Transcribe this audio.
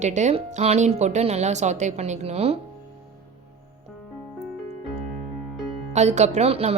விட்டுட்டு ஆனியன் போட்டு நல்லா சாத்தே பண்ணிக்கணும். அதுக்கப்புறம் நம்ம